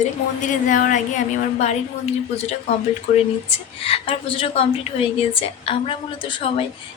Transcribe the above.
মন্দিরে যাওয়ার আগে আমি আমার বাড়ির মন্দিরের পুজোটা কমপ্লিট করে নিচ্ছি। আর পুজোটা কমপ্লিট হয়ে গিয়েছে। আমরা মূলত সবাই।